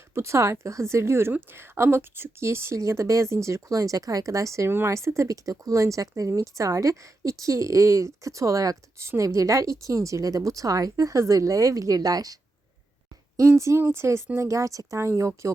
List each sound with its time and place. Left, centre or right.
0.1 s a woman's voice: right
13.6 s a woman's voice: right